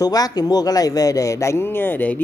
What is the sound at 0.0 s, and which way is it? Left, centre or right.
Speech, left.